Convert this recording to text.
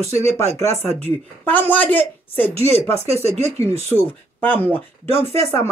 Sauvé par grâce à Dieu. Pas moi, c'est Dieu, parce que c'est Dieu qui nous sauve, pas moi. Donc fais ça.